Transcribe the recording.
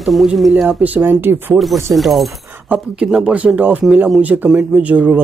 तो मुझे मिले यहाँ पे 74% ऑफ। आपको कितना परसेंट ऑफ मिला मुझे कमेंट में ज़रूर।